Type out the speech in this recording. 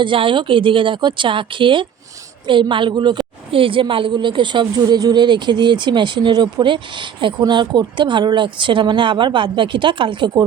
যাই হোক, এইদিকে দেখো চা খেয়ে এই মালগুলোকে, এই যে মালগুলোকে সব জুড়ে জুড়ে রেখে দিয়েছি মেশিনের ওপরে। এখন আর করতে ভালো লাগছে না, মানে আবার বাদ বাকিটা কালকে করব।